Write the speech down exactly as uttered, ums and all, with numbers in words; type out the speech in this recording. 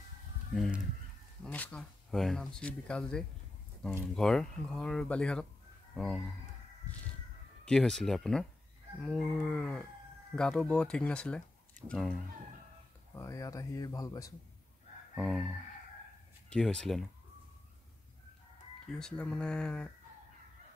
উম, নমস্কাৰ। হয়। মোৰ নাম শ্ৰী বিকাশ দে। অঁ, ঘৰ? ঘৰ বালিঘাটত। অঁ, কি হৈছিলে আপোনাৰ? মোৰ গাটো বৰ ঠিক নাছিলে। অঁ। হয়, ইয়াত আহি ভাল পাইছোঁ। অঁ, কি হৈছিলেনো? কি হৈছিলে মানে।